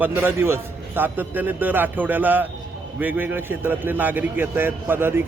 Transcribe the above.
15 दिवस सातत्याने दर आठवड्याला वेगवेगळ्या क्षेत्रातले नागरिक येत आहेत, पदाधिकारी.